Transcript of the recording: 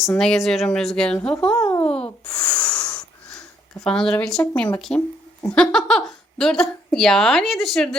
Ne geziyorum rüzgarın. Hu hu. Puf. Kafana durabilecek miyim bakayım? Dur. Ya niye düşürdün?